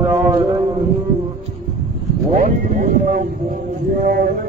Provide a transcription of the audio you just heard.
عليهم غير المغضوب.